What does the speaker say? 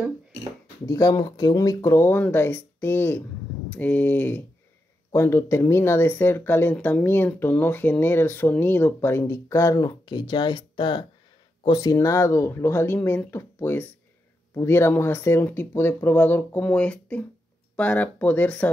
Digamos que un microondas esté, cuando termina de ser calentamiento, no genera el sonido para indicarnos que ya está cocinado los alimentos, pues pudiéramos hacer un tipo de probador como este para poder saber.